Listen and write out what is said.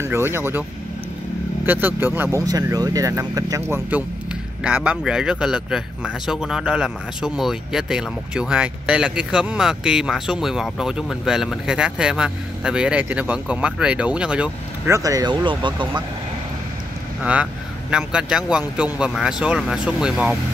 Rưỡi nha cô chú. Kích thước chuẩn là 4,5 cm. Đây là 5 cánh trắng Quang Trung, đã bám rễ rất là lực rồi. Mã số của nó đó là mã số 10, giá tiền là 1,2 triệu. Đây là cái khóm ki mã số 11 rồi cô chú, mình về là mình khai thác thêm ha. Tại vì ở đây thì nó vẫn còn mắt đầy đủ nha cô chú, rất là đầy đủ luôn, vẫn còn mắt. Đó, 5 cánh trắng Quang Trung và mã số là mã số 11.